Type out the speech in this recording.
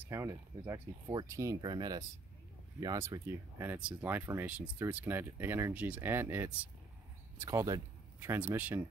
Counted. There's actually 14 Piramides, to be honest with you, and it's its line formations through its kinetic energies, and it's called a transmission.